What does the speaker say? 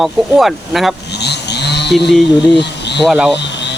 ก็อ้วนนะครับ กินดีอยู่ดี เพราะว่าเรา